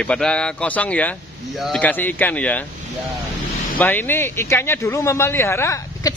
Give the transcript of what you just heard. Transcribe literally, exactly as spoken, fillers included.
Daripada kosong ya, Iya. dikasih ikan ya. Iya. Mbah, ini ikannya dulu memelihara.